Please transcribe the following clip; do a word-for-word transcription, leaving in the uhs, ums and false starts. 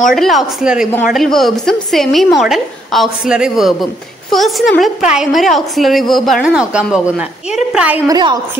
Model auxiliary model വേർബ്സും semi model auxiliary വേർബും. First നമ്മൾ primary auxiliary verb ആണ് നോക്കാൻ പോകുന്നത്. ഈ ഒരു പ്രൈമറി ഓക്സിലറി